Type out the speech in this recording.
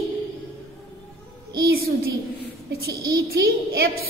ઈ સુધી, પછી ઈ થી એફ.